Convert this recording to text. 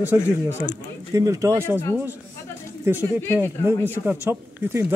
سرجری حظ سر۔ تٔمۍ ییٚلہِ ٹاس حظ بوٗز، تہٕ سُہ گٔے فینٹ۔ مےٚ ووٚن، ژٕ کر ژھۄپہٕ، یُتھُے۔